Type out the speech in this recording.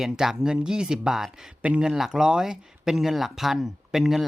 ยนจากเงิน 20 บาท เป็นเงินหลักร้อย เป็นเงินหลักพัน เป็นเงิน